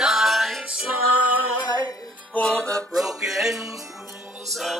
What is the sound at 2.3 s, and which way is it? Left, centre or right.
Music, left.